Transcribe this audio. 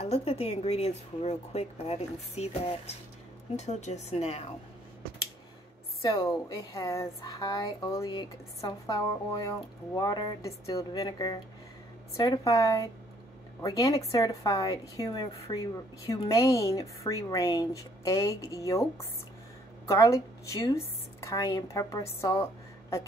I looked at the ingredients real quick, but I didn't see that until just now. So it has high oleic sunflower oil, water, distilled vinegar, certified, organic certified, humane free range egg yolks, garlic juice, cayenne pepper, salt,